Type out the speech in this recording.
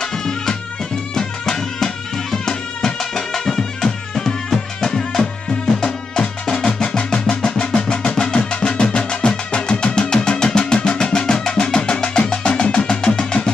(no speech)